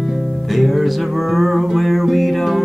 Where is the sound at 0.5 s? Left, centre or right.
Centre.